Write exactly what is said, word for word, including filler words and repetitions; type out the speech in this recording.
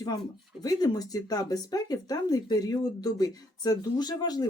Вам видимості та безпеки в темний період доби. Це дуже важливо.